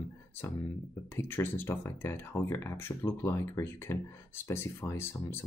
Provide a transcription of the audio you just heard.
some pictures and stuff like that, how your app should look like, where you can specify some